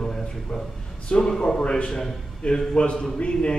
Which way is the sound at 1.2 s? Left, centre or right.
Centre.